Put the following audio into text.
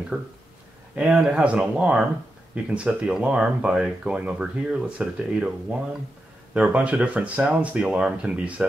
And it has an alarm. You can set the alarm by going over here. Let's set it to 801. There are a bunch of different sounds the alarm can be set.